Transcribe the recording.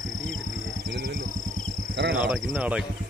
தெரியுது இல்லையே. இன்னும் ஆடாக்கு, இன்னும் ஆடாக்கு.